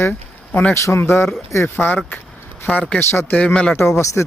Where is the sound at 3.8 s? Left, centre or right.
Left.